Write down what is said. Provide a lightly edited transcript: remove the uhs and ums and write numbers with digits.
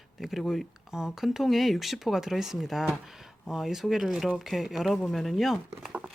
네, 그리고 큰 통에 60호가 들어있습니다. 이 소개를 이렇게 열어보면은요.